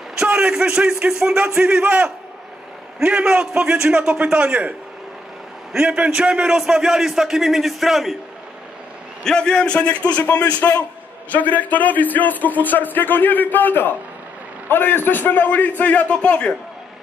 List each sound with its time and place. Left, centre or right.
0.2 s a man's voice: centre
5.9 s a man's voice: centre
9.2 s a man's voice: centre